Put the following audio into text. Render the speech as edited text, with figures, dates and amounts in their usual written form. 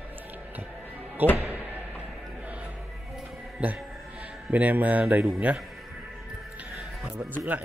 Cả cốp. Đây, bên em đầy đủ nhá. Vẫn giữ lại.